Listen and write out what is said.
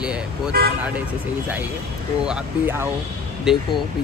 बहुत hard hard accessories आई है, तो आप भी आओ, देखो।